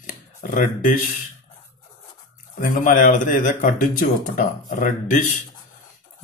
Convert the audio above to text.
Reddish, നിങ്ങൾ മലയാളത്തിൽ ചെയ്ത കടും ചുവപ്പിട്ടാ, റെഡിഷ്.